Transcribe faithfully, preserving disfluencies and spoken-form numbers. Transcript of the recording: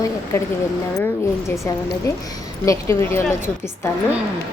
ఎక్కడికి వెళ్ళాము, ఏం చేసాము అనేది నెక్స్ట్ వీడియోలో చూపిస్తాను.